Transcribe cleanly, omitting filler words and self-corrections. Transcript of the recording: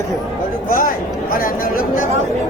ભાઈ, મારે લગ્ન.